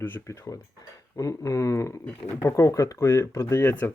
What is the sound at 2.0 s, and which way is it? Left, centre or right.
Speech, left.